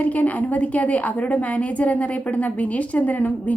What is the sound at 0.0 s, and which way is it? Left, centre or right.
A woman's voice, left.